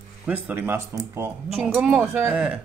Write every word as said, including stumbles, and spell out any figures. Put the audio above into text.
Questo è rimasto un po', no, Cingommoso, eh. Eh.